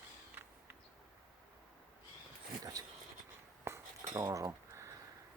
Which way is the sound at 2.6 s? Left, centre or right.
Right.